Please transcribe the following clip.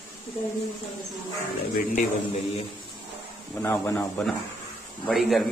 भिंडी बन गई है, बनाओ बनाओ बनाओ, बड़ी गर्मी।